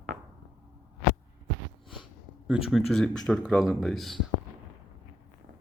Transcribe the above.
3374 krallığındayız.